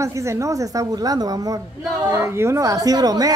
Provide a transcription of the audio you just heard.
Que dicen, no, se está burlando, amor. No. Y uno así bromea.